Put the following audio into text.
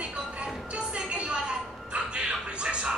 Encontrar. Yo sé que lo harán. Tranquila, princesa.